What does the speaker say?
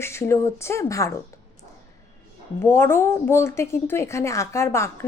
ছিল হচ্ছে ভারত। বড় বলতে কিন্তু এখানে আকার বা আকৃতি।